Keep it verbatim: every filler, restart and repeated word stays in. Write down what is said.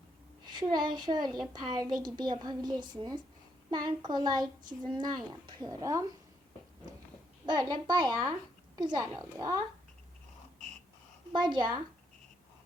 Şuraya şöyle perde gibi yapabilirsiniz. Ben kolay çizimden yapıyorum. Böyle bayağı güzel oluyor. Baca.